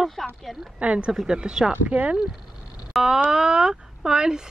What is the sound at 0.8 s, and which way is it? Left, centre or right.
Speech, right.